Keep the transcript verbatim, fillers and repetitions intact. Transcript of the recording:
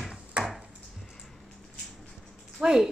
Wait.